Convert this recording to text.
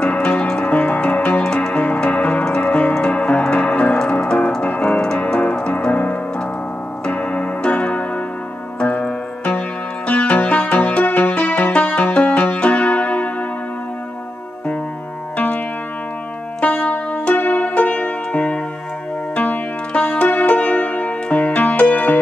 (no speech)